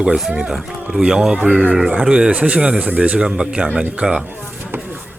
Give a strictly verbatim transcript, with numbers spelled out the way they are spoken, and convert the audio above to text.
가 있습니다. 그리고 영업을 하루에 세 시간에서 네 시간밖에 안 하니까.